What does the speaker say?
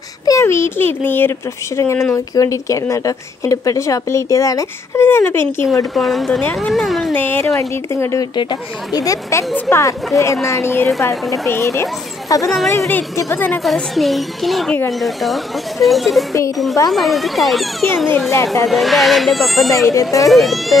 അപ്പോൾ ഞാൻ വീട്ടിലിരുന്ന് ഈ ഒരു പ്രൊഫഷർ ഇങ്ങനെ നോക്കിക്കൊണ്ടിരിക്കുകയായിരുന്നു കേട്ടോ. എന്റെ ഉപ്പയുടെ ഷോപ്പിൽ കിട്ടിയതാണ്. അപ്പോൾ ഇത് കണ്ടപ്പോൾ എനിക്ക് ഇങ്ങോട്ട് പോകണമെന്ന് തോന്നി. അങ്ങനെ നമ്മൾ നേരെ വണ്ടി എടുത്ത് ഇങ്ങോട്ട് വിട്ടു കേട്ടോ. ഇത് പെറ്റ്സ് പാർക്ക് എന്നാണ് ഈ ഒരു പാർക്കിന്റെ പേര്. അപ്പോൾ നമ്മളിവിടെ എത്തിയപ്പോൾ തന്നെ കുറേ സ്നേക്കിനെയൊക്കെ കണ്ടു കേട്ടോ. ഫ്രണ്ട്സ്, ഇത് പെരുമ്പാമ്പാണ്, ഇത് കടിക്കുകയൊന്നും ഇല്ല കേട്ടോ. അതുകൊണ്ടാണ് എന്റെ പപ്പ ധൈര്യത്തോടെ എടുത്തത്.